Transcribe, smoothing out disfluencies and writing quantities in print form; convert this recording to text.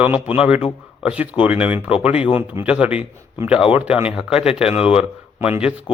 मित्रांनो, पुन्हा भेटू अशीच कोरी नवीन प्रॉपर्टी घेऊन तुमच्यासाठी तुमच्या आवडत्या आणि हक्काच्या चॅनलवर, म्हणजेच.